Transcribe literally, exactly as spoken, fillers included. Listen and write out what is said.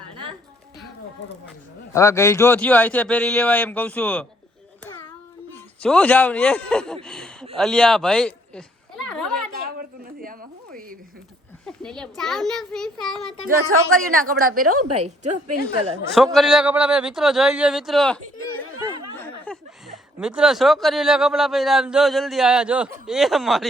હવે ગઈઢો થયો, આઈથે પહેરી લેવાય એમ કઉ છું. શું જાવ ને અલિયા ભાઈ. આવડતું નથી આમાં શું ઈ. જો છોકરીઓના કપડા પહેરો હો ભાઈ, જો પિંક કલર. છોકરીના કપડા પહેરે મિત્રો, જોઈ લ્યો મિત્રો. મિત્રો, છોકરીઓના કપડા પહેર્યા આમ જો, જલ્દી આયા જો એ મારી.